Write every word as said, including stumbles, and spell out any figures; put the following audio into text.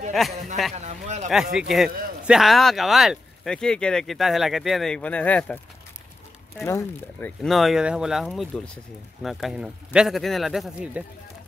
Así que se va a acabar. Aquí quiere quitarse la que tiene y ponerse esta. No, no, yo dejo voladas son muy dulces, sí. No, casi no. De esas que tiene las de esas, sí, de esas.